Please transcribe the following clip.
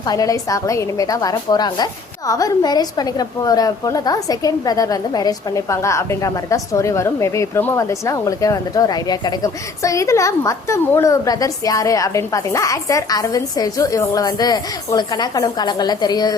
Finalise ஆகல, இனிமே தான் வர போகிறாங்க. அவர் மேரேஜ் பண்ணிக்கிற போகிற பொண்ணை தான் செகண்ட் பிரதர் வந்து மேரேஜ் பண்ணிப்பாங்க அப்படின்ற மாதிரி தான் ஸ்டோரி வரும். மேபி ப்ரோமோ வந்துச்சுன்னா உங்களுக்கே வந்துட்டு ஒரு ஐடியா கிடைக்கும். ஸோ இதில் மற்ற 3 பிரதர்ஸ் யாரு அப்படின்னு பார்த்தீங்கன்னா ஆக்டர் அரவிந்த் சேஜு. இவங்களை வந்து உங்களுக்கு கணக்கணும் காலங்களில் தெரிய.